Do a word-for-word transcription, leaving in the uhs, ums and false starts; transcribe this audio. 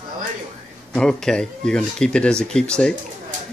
Okay, you're going to keep it as a keepsake?